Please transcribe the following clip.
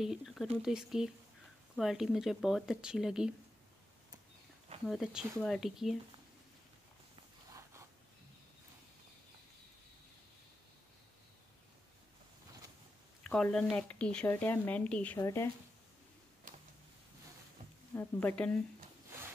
करूँ तो इसकी क्वालिटी मुझे बहुत अच्छी लगी, बहुत अच्छी क्वालिटी की है। Collar neck T shirt है, man T shirt है। बटन।